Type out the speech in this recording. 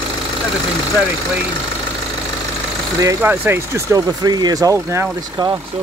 Everything's very clean. Like I say, it's just over 3 years old now, this car, so.